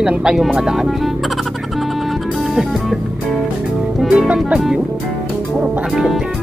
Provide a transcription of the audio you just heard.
Pinantay yung mga daan. Hindi pantay yun. Puro paakyat eh.